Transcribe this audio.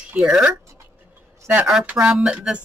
here that are from the